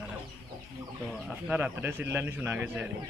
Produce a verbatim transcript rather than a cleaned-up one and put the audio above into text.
তো আপনার রাত্রে চিল্লানি শোনা গেছে আর কি।